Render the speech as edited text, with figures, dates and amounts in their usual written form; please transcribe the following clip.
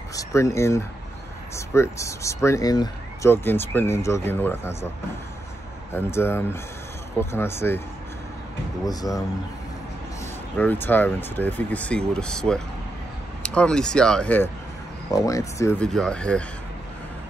Sprinting, jogging, sprinting, jogging, all that kind of stuff. And what can I say? It was very tiring today. If you can see all the sweat. Can't really see out here, but I wanted to do a video out here.